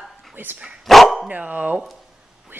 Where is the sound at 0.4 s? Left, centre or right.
Right.